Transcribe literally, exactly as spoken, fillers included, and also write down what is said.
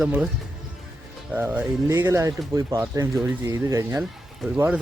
നമ്മൾ ഇല്ലീഗലായിട്ട് പോയി part time ജോലി ചെയ്ത് കഴിഞ്ഞാൽ ഒരുപാട്.